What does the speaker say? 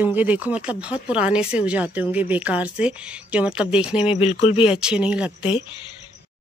होंगे देखो, मतलब बहुत पुराने से हो जाते होंगे, बेकार से, जो मतलब देखने में बिल्कुल भी अच्छे नहीं लगते।